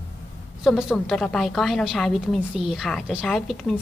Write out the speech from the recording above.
ส่วนผสมตัวต่อไปก็ให้เราใช้วิตามินซีค่ะ จะใช้วิตามิน